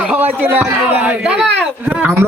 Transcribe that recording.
সবাই চলে আসবে। আমরা।